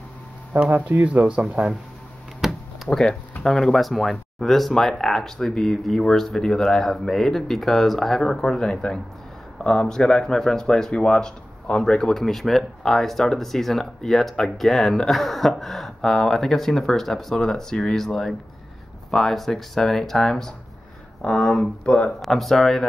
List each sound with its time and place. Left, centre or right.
0.7 s speech: right
1.2 s speech: right
2.4 s a sound: centre
2.9 s speech: centre
22.2 s speech: centre